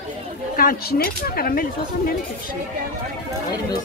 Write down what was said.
Kan čhines na, kana me liso sam, me te čhines.